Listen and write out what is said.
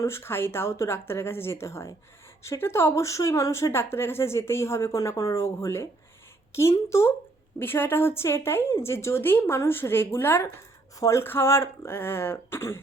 খাই, তাও তো ডাক্তারের কাছে যেতে হয়। সেটা তো অবশ্যই মানুষের ডাক্তারের কাছে যেতেই হবে কোনো না কোনো রোগ হলে। কিন্তু বিষয়টা হচ্ছে এটাই যে যদি মানুষ রেগুলার ফল খাওয়ার।